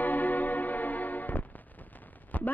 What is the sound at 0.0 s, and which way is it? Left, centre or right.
Music, left.